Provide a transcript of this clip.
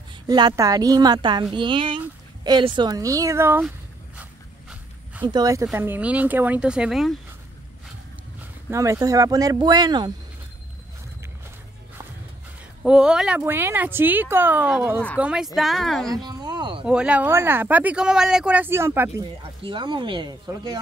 La tarima también, el sonido y todo esto también. Miren qué bonito se ven. No, hombre, esto se va a poner bueno. Hola, buenas, chicos. ¿Cómo están? Hola, mi amor. Hola, hola. Papi, ¿cómo va la decoración, papi? Aquí vamos, mire. Solo que